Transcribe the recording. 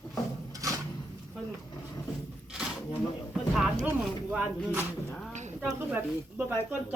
เพิ่นถามอยู่เมื่อวานนี้ เจ้าก็แบบบ่ไปก้น